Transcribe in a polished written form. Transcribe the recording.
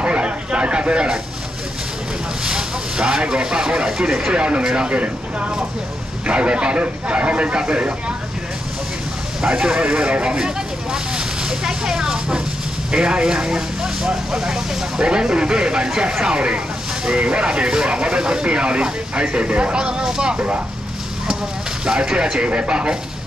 块来，来大哥来，来500块来，进来最后两个人给你，来500块，来后面大哥来，来最后一位罗黄鱼。会使客哦。会啊会啊会啊！我讲有买万只走咧，欸，我若卖无完，我欲去拼予你，歹势卖完，对吧？来，这一个500块。